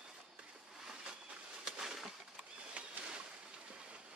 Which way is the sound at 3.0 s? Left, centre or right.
Right.